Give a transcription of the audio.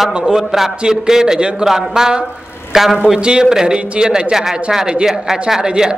ង់បង្អួតប្រាប់ជាតិគេតែយើងគ្រាន់បើកម្ពុជាព្រះរាជាណាចក្រអច្ឆរិយៈអច្ឆរិយៈ។